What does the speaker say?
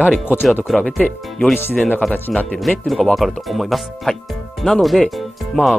はりこちらと比べてより自然な形になってるねっていうのがわかると思います。はい。なので、まあ、